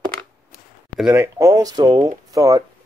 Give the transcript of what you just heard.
And then I also thought